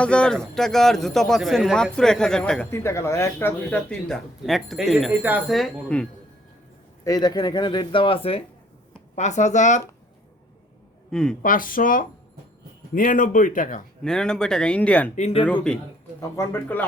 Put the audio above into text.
1000 টাকার জুতা পাচ্ছেন মাত্র 1000 টাকা। তিনটা কালার, একটা, দুইটা, তিনটা। এই যে একটা, তিনটা। এটা আছে। এই দেখেন, এখানে রেট দেওয়া আছে 5599 টাকা। 99 টাকা Indian Indian rupee. Convert করলে।